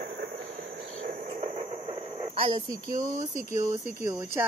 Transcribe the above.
Alo sikiu, sikiu, sikiu.